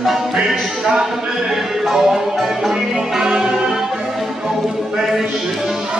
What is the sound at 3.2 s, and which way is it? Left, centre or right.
Music, centre.